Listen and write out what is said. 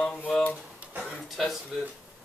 Well, we've tested it.